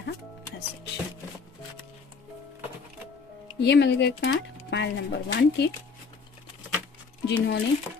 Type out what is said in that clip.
Message. ये मिल गए card pile number 1 के, जिन्होंने।